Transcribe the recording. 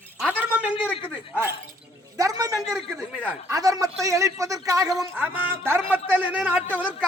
அதர்மம் எங்க இருக்குது? தர்மம் எங்க இருக்குது? அதர்மத்தை அழிப்பதற்காகவும் தர்மத்தை நிலைநாட்டுவதற்காக.